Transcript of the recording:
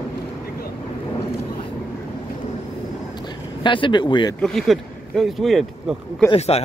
That's a bit weird. Look, you could, it's weird. Look at this side.